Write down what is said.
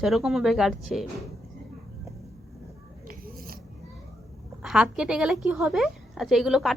এরকমভাবে কাটছে। হাত কেটে গেলে কি হবে? আচ্ছা, এগুলো কাট।